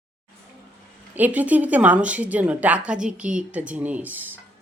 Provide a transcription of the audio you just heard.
এই পৃথিবীতে মানুষের জন্য টাকা যে কি একটা জিনিস।